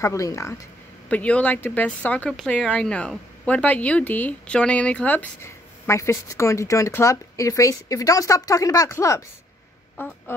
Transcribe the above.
Probably not. But you're like the best soccer player I know. What about you, Dee? Joining any clubs? My fist's going to join the club in your face if you don't stop talking about clubs. Uh-oh.